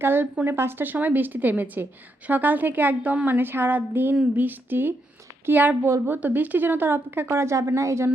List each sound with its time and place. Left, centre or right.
0.0 s a woman's voice: right